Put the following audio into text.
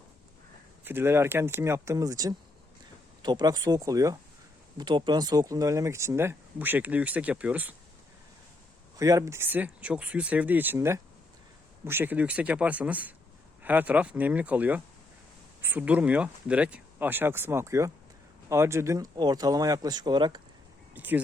Fideleri erken dikim yaptığımız için toprak soğuk oluyor. Bu toprağın soğukluğunu önlemek için de bu şekilde yüksek yapıyoruz. Hıyar bitkisi çok suyu sevdiği için de bu şekilde yüksek yaparsanız her taraf nemli kalıyor. Su durmuyor. Direkt aşağı kısma akıyor. Ayrıca dün ortalama yaklaşık olarak 200